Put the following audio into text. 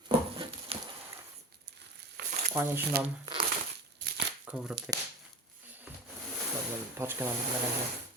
Kłania się nam kołowrotek. Dobra, paczkę na razie.